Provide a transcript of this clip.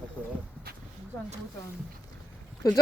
도전 도전.